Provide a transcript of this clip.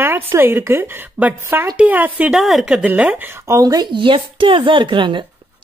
ஃபேட்ஸில் இருக்கு, but fatty ஆசிடாக இருக்கிறதில்ல, அவங்க எஸ்டர்ஸாக இருக்கிறாங்க.